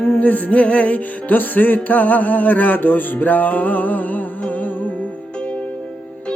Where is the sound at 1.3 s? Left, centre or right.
Left.